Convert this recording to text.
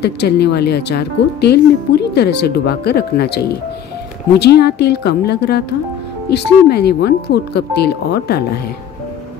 तक चलने वाले अचार को तेल में पूरी तरह से डुबाकर रखना चाहिए। मुझे यहाँ तेल कम लग रहा था, इसलिए मैंने 1/4 कप तेल और डाला है।